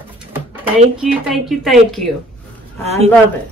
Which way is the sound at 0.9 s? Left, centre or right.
Centre.